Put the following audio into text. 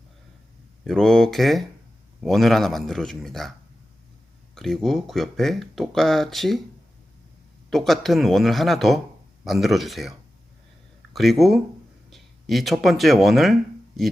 이렇게 원을 하나 만들어 줍니다. 그리고 그 옆에 똑같은 원을 하나 더 만들어 주세요. 그리고 이 첫 번째 원을 이